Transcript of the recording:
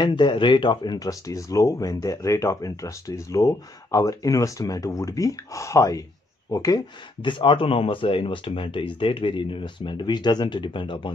When the rate of interest is low, our investment would be high. Okay, this autonomous investment is that very investment which doesn't depend upon.